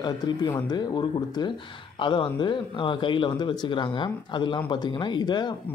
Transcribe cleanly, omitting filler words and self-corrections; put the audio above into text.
திருப்பியும் வந்து உரு கொடுத்து அதை வந்து கையில் வந்து வச்சுக்கிறாங்க. அது இல்லாமல் பார்த்திங்கன்னா இதை.